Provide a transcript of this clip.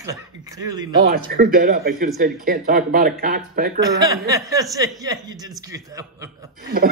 Clearly not. Oh, I screwed that up. I should have said you can't talk about a coxpecker around here. Yeah, you did screw that one up.